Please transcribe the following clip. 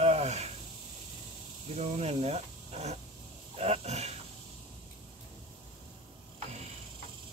Get on in there.